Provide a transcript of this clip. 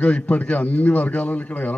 ఇప్పటికే అన్ని వర్గాల ఇక్కడ.